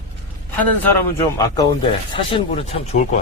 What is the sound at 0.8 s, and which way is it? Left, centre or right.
A man's voice, centre.